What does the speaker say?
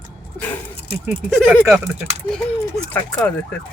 Stuck ஆகுது, stuck ஆகுது.